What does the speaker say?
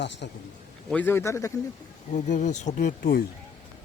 রাস্তা কোন? ওই যে ওই ধারে দেখেন। ওদের ছোট একটু ওই।